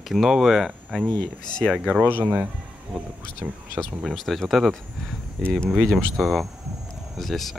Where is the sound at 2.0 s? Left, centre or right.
Right.